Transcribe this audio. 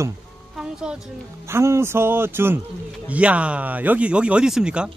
황서준. 황서준. 이야, 여기 어디 있습니까?